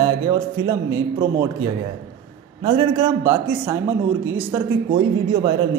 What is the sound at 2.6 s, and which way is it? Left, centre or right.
Speech, centre.